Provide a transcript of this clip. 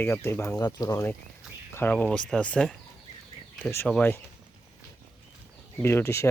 জায়গাতে ভাঙ্গাচোরা অনেক খারাপ অবস্থা আছে। তো সবাই ভিডিওটি শেয়ার।